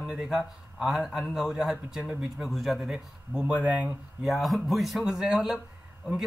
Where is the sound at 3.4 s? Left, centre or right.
Centre.